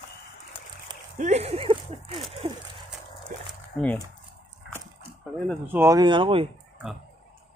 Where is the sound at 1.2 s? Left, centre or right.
Right.